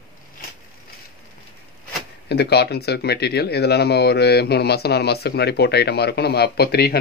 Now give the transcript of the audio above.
இது cotton silk material. இதெல்லாம் நம்ம ஒரு 3 மாதம் 4 மாதத்துக்கு முன்னாடி போட்ட ஐட்டமாக இருக்கும். நம்ம அப்போ 300.